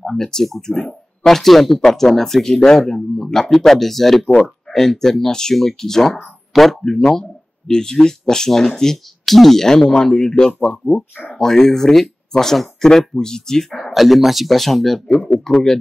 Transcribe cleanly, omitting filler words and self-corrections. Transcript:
Ahmed Sékou Touré. Partout un peu partout en Afrique et d'ailleurs dans le monde, la plupart des aéroports internationaux qu'ils ont portent le nom des illustres personnalités qui, à un moment donné de leur parcours, ont œuvré de façon très positive à l'émancipation de leur peuple, au progrès.